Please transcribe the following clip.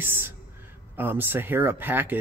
Sahara package.